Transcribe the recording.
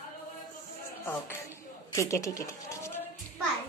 Okay, ठीक है, ठीक है, ठीक है, ठीक है।